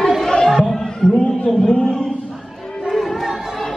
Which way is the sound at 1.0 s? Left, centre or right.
Left.